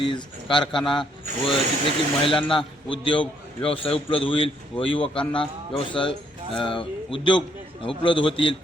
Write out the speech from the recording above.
कारखाना व जिथे की महिलांना उद्योग व्यवसाय उपलब्ध होईल व युवकांना व्यवसाय उद्योग उपलब्ध होतील.